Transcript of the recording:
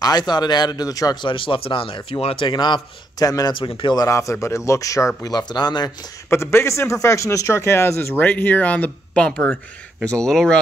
I thought it added to the truck, so I just left it on there. If you want to take it off, 10 minutes, we can peel that off there, but it looks sharp. We left it on there. But the biggest imperfection this truck has is right here on the bumper. There's a little rust.